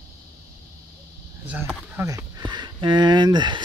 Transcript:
Is that okay? And